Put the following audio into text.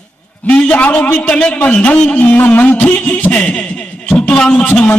બીજ આરોપી તમે બંધન મનથી જ છે, છૂટવાનું છે. મન.